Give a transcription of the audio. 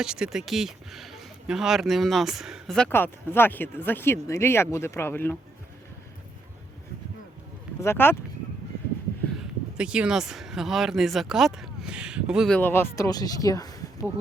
Бачите, такий гарний у нас закат, захід, захід, или як буде правильно? Закат? Такий у нас гарний закат. Вивела вас трошечки.